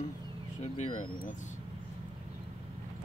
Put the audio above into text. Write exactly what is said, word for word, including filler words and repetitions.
Should be ready. Let's.